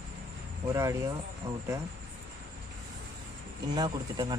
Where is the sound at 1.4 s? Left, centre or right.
Right.